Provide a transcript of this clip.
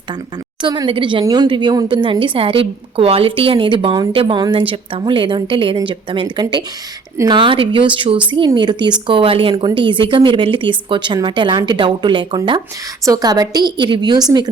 So మన దగ్గర genuine review ఉంటుందండి. శారీ క్వాలిటీ అనేది బాగుంటే బాగుందని చెప్తాము, లేదంటే లేదని చెప్తాము. ఎందుకంటే నా రివ్యూస్ చూసి మీరు తీసుకోవాలి అనుకుంటే ఈజీగా మీరు వెళ్ళి తీసుకోవచ్చు అనమాట, ఎలాంటి డౌట్ లేకుండా. సో కాబట్టి ఈ రివ్యూస్ మీకు